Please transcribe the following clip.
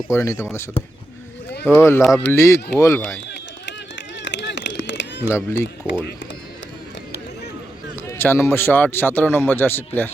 করে নি তোমাদের সাথে। ও লাভলি গোল ভাই, লাভলি গোল। 4 নম্বর শট, 17 নম্বর জার্সির প্লেয়ার।